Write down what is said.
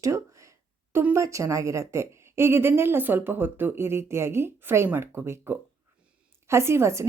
ತುಂಬ ಚೆನ್ನಾಗಿರತ್ತೆ. ಈಗ ಇದನ್ನೆಲ್ಲ ಸ್ವಲ್ಪ ಹೊತ್ತು ಈ ರೀತಿಯಾಗಿ ಫ್ರೈ ಮಾಡ್ಕೋಬೇಕು. ಹಸಿ ವಾಸನೆ.